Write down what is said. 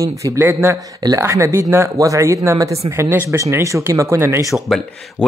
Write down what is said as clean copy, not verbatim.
في بلادنا اللي إحنا بيدنا وضعيتنا ما تسمحلناش باش نعيشوا كما كنا نعيشوا قبل.